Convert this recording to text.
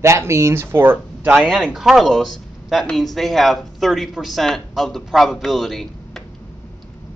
That means for Diane and Carlos, that means they have 30% of the probability.